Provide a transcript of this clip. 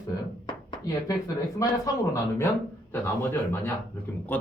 이 fx를 x-3으로 나누면 자, 나머지 얼마냐 이렇게 묻거든.